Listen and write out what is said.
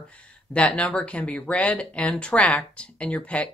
That number can be read and tracked, and your pet